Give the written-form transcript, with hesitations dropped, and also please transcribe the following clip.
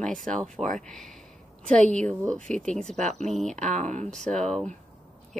Myself or tell you a few things about me. So.